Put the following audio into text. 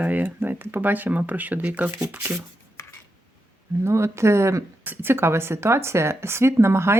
Давайте побачимо, про що двійка кубків. Ну, от, цікава ситуація. Світ намагається.